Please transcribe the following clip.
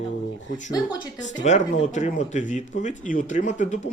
Хочу Ви хочете отримати ствердно допомогу. Отримати відповідь і отримати допомогу.